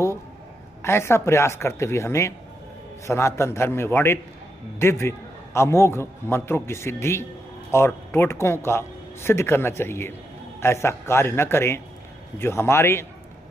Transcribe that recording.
ऐसा प्रयास करते हुए हमें सनातन धर्म में वर्णित दिव्य अमोघ मंत्रों की सिद्धि और टोटकों का सिद्ध करना चाहिए। ऐसा कार्य न करें जो हमारे।